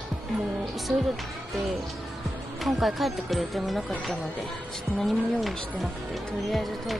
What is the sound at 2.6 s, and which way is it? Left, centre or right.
Speech, centre.